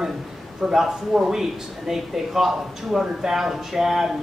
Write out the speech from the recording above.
And for about 4 weeks, and they caught like 200,000 shad and